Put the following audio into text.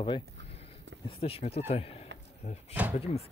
Jesteśmy tutaj, przechodzimy z